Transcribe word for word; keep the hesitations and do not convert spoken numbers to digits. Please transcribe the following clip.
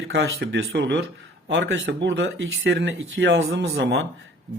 Kaçtır diye soruluyor. Arkadaşlar, burada x yerine iki yazdığımız zaman